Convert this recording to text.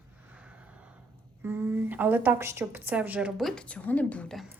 Але так, щоб це вже робити, цього не буде.